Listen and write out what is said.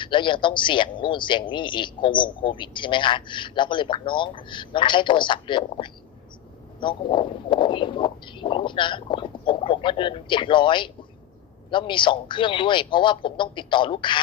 แล้วยังต้องเสี่ยงนู่นเสี่ยงนี่อีกโควิดใช่ไหมคะเราก็เลยบอกน้องน้องใช้โทรศัพท์เดือนไหน น้องก็บอกพี่ใช้เยอะนะผมว่าเดือน700แล้วมี2เครื่องด้วยเพราะว่าผมต้องติดต่อลูกค้า